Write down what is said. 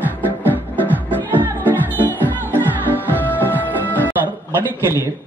मणि के लिए।